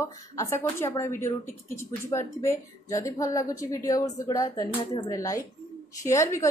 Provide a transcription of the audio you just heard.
ଆଶା କରୁଛି ଆପଣ ଭିଡ଼ିଓରୁ ଟିକେ କିଛି ବୁଝିପାରୁଥିବେ। ଯଦି ଭଲ ଲାଗୁଛି ଭିଡ଼ିଓ ଗୁଡ଼ା, ତ ନିହାତି ଭାବରେ ଲାଇକ୍, ସେୟାର ବି।